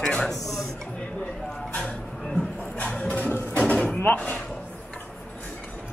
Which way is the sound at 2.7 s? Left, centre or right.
Left.